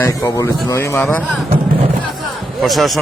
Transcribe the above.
কবলিত ন অইয়ুম আঁরা। প্রশাসন।